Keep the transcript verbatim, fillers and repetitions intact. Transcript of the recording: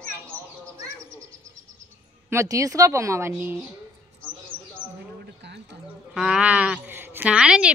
మరి తీసుకోపోమ్మా అవన్నీ. స్నానం చేయి.